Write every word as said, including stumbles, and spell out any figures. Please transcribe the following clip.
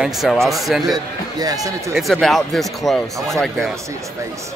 Think so. I'll send So, good. it. Yeah, send it to us. It's about this close. It's like I want him to be able that. to see his face.